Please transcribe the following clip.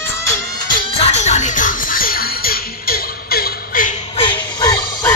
काट डालेगा।